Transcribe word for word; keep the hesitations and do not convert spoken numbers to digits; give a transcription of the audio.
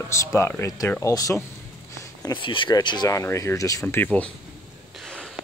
Spot right there also. And a few scratches on right here just from people.